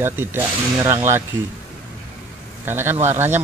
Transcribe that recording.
Tidak menyerang lagi. Karena kan warnanya.